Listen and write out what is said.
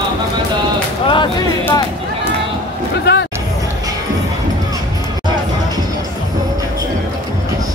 慢慢的。好了，继续来，四三。